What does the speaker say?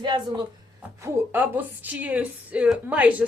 Зв'язано, фу, або з чиєюсь майже.